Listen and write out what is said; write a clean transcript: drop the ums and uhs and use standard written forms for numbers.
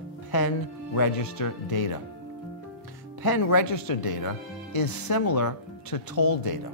Pen register data. Pen register data is similar to toll data.